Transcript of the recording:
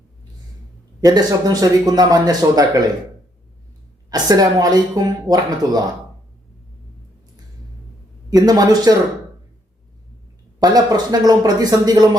എന്റെ ശബ്ദം ശ്രവിക്കുന്ന മാന്യ ശ്രോതാക്കളെ, അസ്സലാമു അലൈക്കും വറഹ്മത്തുള്ളാഹി. ഇന്ന് മനുഷ്യർ പല പ്രശ്നങ്ങളും പ്രതിസന്ധികളും.